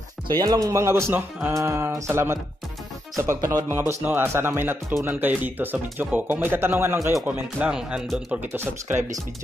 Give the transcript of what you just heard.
So yan lang mga boss, no. Salamat sa pagpanood mga boss, no. Sana may natutunan kayo dito sa video ko. Kung may katanungan lang kayo, comment lang, and don't forget to subscribe this video.